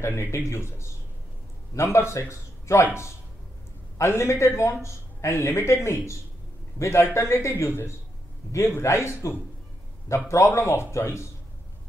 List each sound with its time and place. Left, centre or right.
0.0 s speech: left